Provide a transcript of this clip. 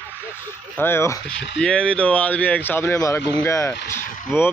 ये भी दो आदमी, एक सामने हमारा गुंगा है वो।